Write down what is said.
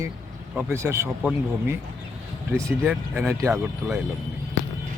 Professor Swapan Bhowmik, president, NIT Agartala alumni.